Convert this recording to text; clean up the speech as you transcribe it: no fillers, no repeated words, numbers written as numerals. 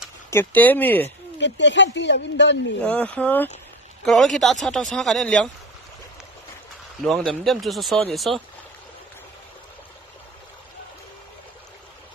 Kepte mi. Kepte khan tui lo in dawn mi. Aha. Ka lo khita chhak tang sangha kan en liang. Luang dem dem chu saw saw ni saw.